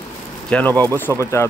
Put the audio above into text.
જેનો ભાવ 250.